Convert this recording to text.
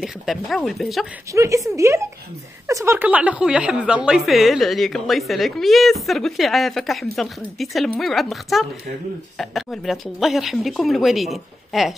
اللي خدام معاه والبهجة. شنو الاسم ديالك؟ حمزة. تبارك الله على خويا حمزة، الله يسهل عليك، الله يسهل عليك. ميسر قلت لي عافاك حمزة، ديتها لمي وعاد نختار. البنات الله يرحم لكم الوالدين.